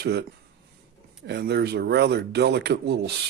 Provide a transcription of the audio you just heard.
To it. And there's a rather delicate little